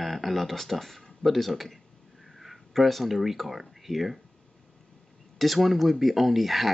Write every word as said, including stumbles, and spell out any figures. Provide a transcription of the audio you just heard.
Uh, a lot of stuff, but it's okay. Press on the record here. This one will be only hack.